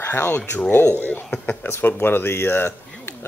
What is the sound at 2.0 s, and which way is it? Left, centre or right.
Speech, left.